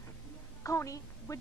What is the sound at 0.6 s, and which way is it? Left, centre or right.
Speech, left.